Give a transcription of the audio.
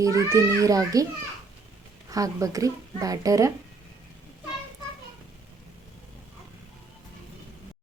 ಈ ರೀತಿ ನೀರಾಗಿ ಹಾಕ್ಬೇಕ್ರಿ ಬ್ಯಾಟರ.